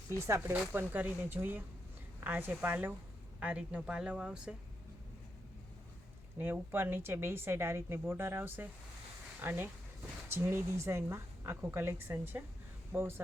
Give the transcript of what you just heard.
Piece આપણે open કરીને જોઈએ. આ છે પાલવ, આ રીતનો પાલવ આવશે ને ઉપર નીચે બે સાઈડ આ રીતની બોર્ડર આવશે અને ઝીણી ડિઝાઇનમાં આખું કલેક્શન છે. બહુ.